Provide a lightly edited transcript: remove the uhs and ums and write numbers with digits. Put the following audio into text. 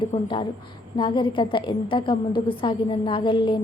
అందుకుంటారు. నాగరికత ఎంతగా ముందుకు సాగినా నాగలి లేని.